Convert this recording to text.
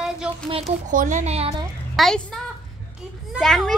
है जो मेरे को खोलने नहीं आ रहा है। कितना।